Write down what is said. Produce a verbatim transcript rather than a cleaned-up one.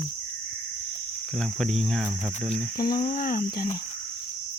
กำลังพอดีงามครับต้นนี้ กำลังงามจ้ะเนี่ย